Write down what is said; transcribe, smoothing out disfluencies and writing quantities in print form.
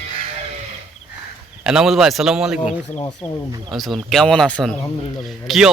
এনামুল ভাই, আসসালামু আলাইকুম। আসসালাম, কেমন আছেন? আলহামদুলিল্লাহ ভাই। কি?